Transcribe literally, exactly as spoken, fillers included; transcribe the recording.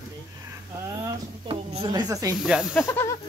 Ah, sa totoo nga. Sanay sa Saint John.